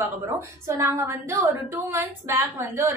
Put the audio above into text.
பார்க்க போகிறோம். ஸோ நாங்கள் வந்து ஒரு 2 months back வந்து ஒரு